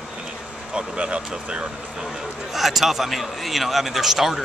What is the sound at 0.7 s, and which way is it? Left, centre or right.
Speech, right.